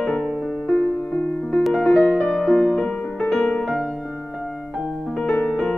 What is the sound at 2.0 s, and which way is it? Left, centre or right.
Music, left.